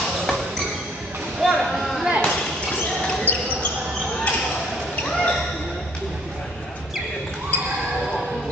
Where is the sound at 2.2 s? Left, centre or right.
Centre.